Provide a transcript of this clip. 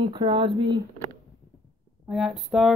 Crosby. I got Star.